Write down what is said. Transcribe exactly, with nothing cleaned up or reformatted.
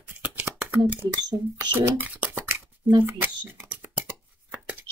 Napisze, czy napisze.